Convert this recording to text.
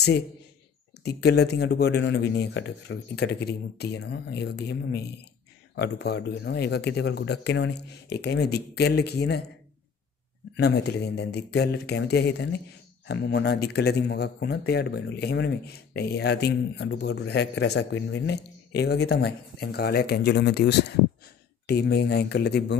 දික්වැල්ල අතින් අඩුපාඩු වෙනවනේ, විනය කට කිරීමුත් තියෙනවා. ඒ වගේම මේ අඩුපාඩු වෙනවා. ඒ වගේ දේවල් ගොඩක් එනවනේ. ඒකයි මේ දික්වැල්ල කියන නම ඇතුලේ තියෙන. දැන් දික්වැල්ලට කැමති අය හිතන්නේ හැම මොනවා දික්වැල්ල අතින් මොකක් වුණත් එයාට බයිනවලු. එහෙම නෙමෙයි. දැන් එයා අතින් අඩුපාඩු රැසක් වෙන්න වෙන්නේ ඒ වගේ තමයි. දැන් කාලයක් Angelo Matthews team එකෙන් අයින් කරලා තිබ්බම.